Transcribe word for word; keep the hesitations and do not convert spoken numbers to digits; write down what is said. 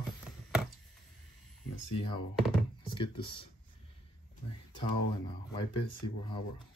Let's see how, let's get this towel and uh, wipe it, see how